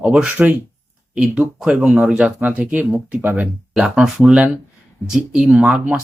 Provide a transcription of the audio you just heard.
অবশ্যই এই দুঃখ এবং নরকযাতনা থেকে মুক্তি পাবেন। আপনারা শুনলেন যে এই মাঘ মাস।